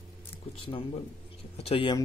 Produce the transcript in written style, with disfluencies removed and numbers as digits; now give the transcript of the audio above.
कुछ नंबर, अच्छा ये।